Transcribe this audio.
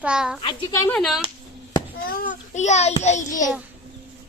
आजी काय म्हण? या.